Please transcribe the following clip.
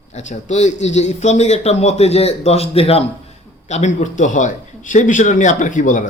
আচ্ছা, তো এই যে ইসলামিক একটা মতে যে 10 দিরহাম কাবিন করতে হয়, সেই বিষয়টা নিয়ে আপনার কি বলার?